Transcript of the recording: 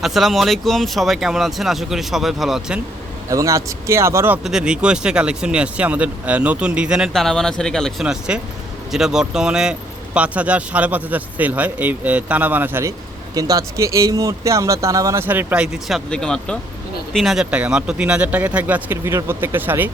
আসসালামু আলাইকুম, সবাই কেমন আছেন? আশা করি সবাই ভালো আছেন। এবং আজকে আবারও আপনাদের রিকোয়েস্টের কালেকশন নিয়ে আসছি। আমাদের নতুন ডিজাইনের তানাবানা শাড়ি কালেকশন আসছে, যেটা বর্তমানে 5000 5500 সেল হয় এই তানাবানা শাড়ি। কিন্তু আজকে এই মুহূর্তে আমরা তানাবানা শাড়ির প্রাইস দিচ্ছি আপনাদেরকে মাত্র 3000 টাকা। মাত্র 3000 টাকায় থাকবে আজকের ভিডিওর প্রত্যেকটা শাড়ি।